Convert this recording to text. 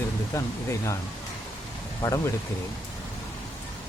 இருந்து தான் இதை நான் படம் எடுக்கிறேன்.